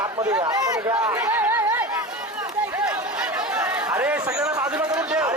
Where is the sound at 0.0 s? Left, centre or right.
Centre.